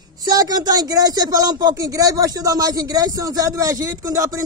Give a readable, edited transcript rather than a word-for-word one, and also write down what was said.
Sei cantar inglês, sei falar um pouco inglês, vou estudar mais inglês, São José do Egito, quando eu aprendi.